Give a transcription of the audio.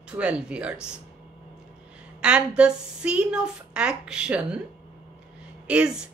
12 years. And the scene of action is